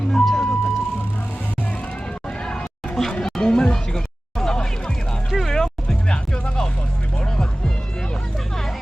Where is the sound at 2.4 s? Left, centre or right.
Left.